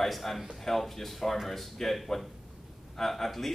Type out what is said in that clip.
And help just farmers get what at least.